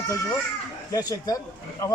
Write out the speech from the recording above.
Avantajı var. Gerçekten. Ama